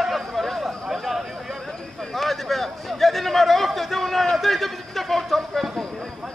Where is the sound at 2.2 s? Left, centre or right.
Centre.